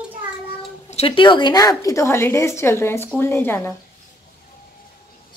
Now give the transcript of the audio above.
छुट्टी हो गई ना आपकी, तो हॉलीडेज चल रहे हैं, स्कूल नहीं जाना।